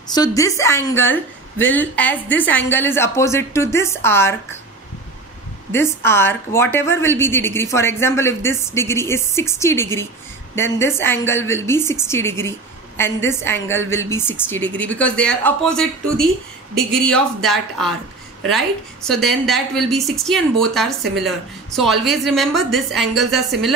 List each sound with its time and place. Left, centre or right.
0.1 s a woman's voice: centre
5.7 s a woman's voice: centre
17.0 s a woman's voice: centre
19.0 s a woman's voice: centre